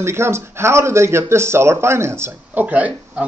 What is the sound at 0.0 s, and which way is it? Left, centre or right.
Speech, right.